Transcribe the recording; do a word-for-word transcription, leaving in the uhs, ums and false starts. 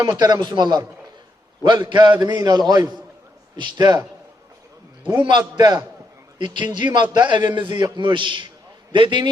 Muhterem Müslümanlar. Vel kâzimînel gayz. İşte bu madde, ikinci madde evimizi yıkmış. Dediğini.